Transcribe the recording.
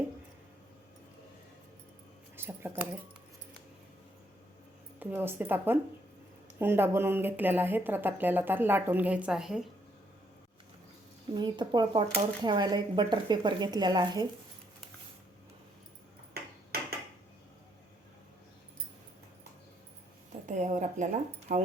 अशा प्रकारे व्यवस्थित आपण उंडा बनवून घेतलेला आहे. तर आता आपल्याला आता लाटून घ्यायचा आहे. मी इथं पोळपाटावर ठेवायला एक बटर पेपर घेतलेला आहे. तर यावर आपल्याला हा